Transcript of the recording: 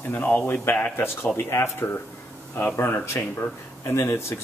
And then all the way back, that's called the afterburner chamber, and then it's